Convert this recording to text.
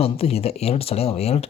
ಅಂತೂ ಇದೆ. ಎರಡು ಸಲ ಎರಡು.